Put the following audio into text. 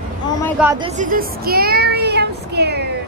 Oh my god, this is scary. I'm scared.